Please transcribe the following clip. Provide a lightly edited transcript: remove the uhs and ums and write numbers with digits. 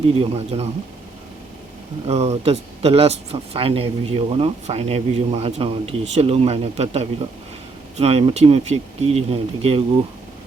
ဗီဒီယိုမှာကျွန်တော်ဟို the last final video ပေါ့နော်။ Final video မှာကျွန်တော်ဒီရှစ်လုံးမှန်နဲ့ပတ်သက်ပြီးတော့ကျွန်တော်ရမထိမဖြစ်ကီးတွေနဲ့တကယ်ကို။